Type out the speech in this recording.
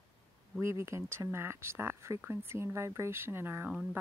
We begin to match that frequency and vibration in our own